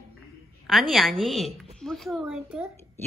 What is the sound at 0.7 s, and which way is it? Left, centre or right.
A woman's voice, centre.